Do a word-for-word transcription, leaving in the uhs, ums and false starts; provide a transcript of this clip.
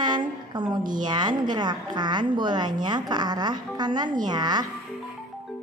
Kemudian gerakan bolanya ke arah kanan ya.